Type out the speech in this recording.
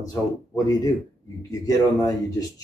So what do you do? You get online, you just